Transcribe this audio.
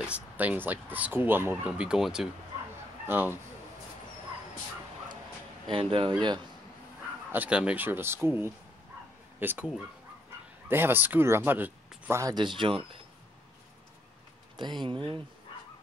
Things like the school I'm going to be going to. Yeah, I just got to make sure the school is cool. They have a scooter. I'm about to ride this junk. Dang, man.